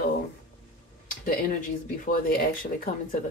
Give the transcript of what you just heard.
the energies before they actually come into the